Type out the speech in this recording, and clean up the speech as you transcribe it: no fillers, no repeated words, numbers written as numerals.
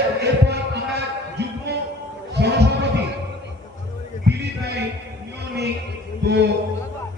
এরপর আমরা যুগ্ম সহসভাপতি দিলীপ রায় নেই তো।